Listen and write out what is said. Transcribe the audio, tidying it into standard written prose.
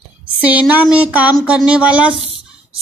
सेना में काम करने वाला।